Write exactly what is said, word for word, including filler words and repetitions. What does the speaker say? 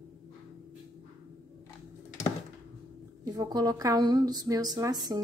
E vou colocar um dos meus lacinhos.